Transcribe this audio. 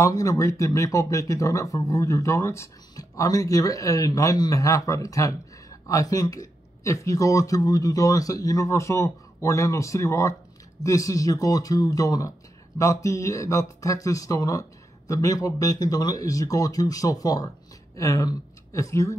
I'm going to rate the maple bacon donut from Voodoo Donuts. I'm going to give it a 9.5 out of 10. I think if you go to Voodoo Donuts at Universal Orlando CityWalk, this is your go-to donut. Not the Texas donut. The maple bacon donut is your go-to so far. And if you